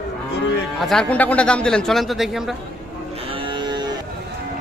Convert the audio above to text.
আচ্ছা, আর কোনটা কোনটা দাম দিলেন চলেন তো দেখি আমরা।